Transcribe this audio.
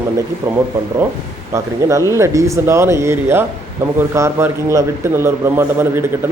அன்னைக்கு ப்ரொமோட் பண்ணுறோம். பார்க்குறீங்க, நல்ல டீசெண்டான ஏரியா. நமக்கு ஒரு கார் பார்க்கிங்லாம் விட்டு நல்ல ஒரு பிரம்மாண்டமான வீடு கட்டணும்.